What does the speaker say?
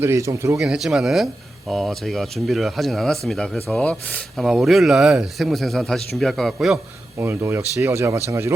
들이 좀 들어오긴 했지만은 저희가 준비를 하진 않았습니다. 그래서 아마 월요일 날 생물 생산 다시 준비할 것 같고요. 오늘도 역시 어제와 마찬가지로.